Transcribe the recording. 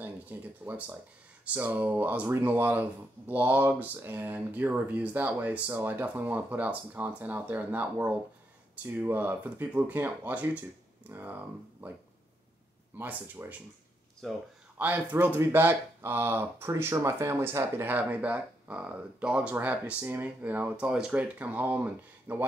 You can't get to the website. So I was reading a lot of blogs and gear reviews that way. So I definitely want to put out some content out there in that world to for the people who can't watch YouTube, like my situation. So I am thrilled to be back. Pretty sure my family's happy to have me back. The dogs were happy to see me. You know, it's always great to come home and, you know,